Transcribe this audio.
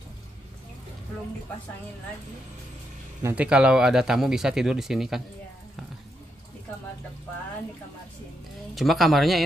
Belum dipasangin lagi. Nanti kalau ada tamu bisa tidur di sini kan? Iya. Di kamar depan, di kamar sini. Cuma kamarnya.